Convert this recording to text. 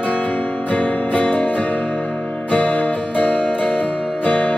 (no speech)